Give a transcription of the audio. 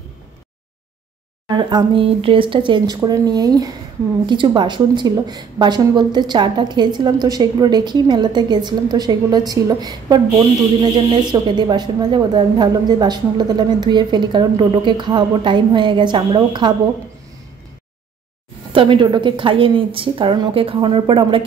আর আমি ড্রেসটা চেঞ্জ করে নিয়েই কিছু বাসন ছিল, বাসন বলতে চাটা খেয়েছিলাম তো সেগুলো রেখেই মেলাতে গেছিলাম, তো সেগুলো ছিল। বাট বোন দুদিনের জন্য এসে ওকে দিয়ে বাসন মাজাবো, তো আমি ভাবলাম যে বাসনগুলো তাহলে আমি ধুয়ে ফেলি, কারণ ডোডোকে খাওয়াবো, টাইম হয়ে গেছে, আমরাও খাবো। তো আমি ডোডোকে খাইয়ে নিচ্ছি, কারণ ওকে খাওয়ানোর পর আমরা।